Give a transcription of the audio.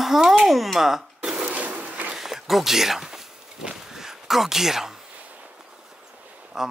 Home. Go get him. Go get him.